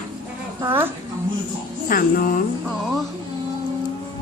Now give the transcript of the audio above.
ฮะ ถามน้อง อ๋อ